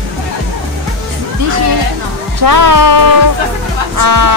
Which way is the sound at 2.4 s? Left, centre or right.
Right.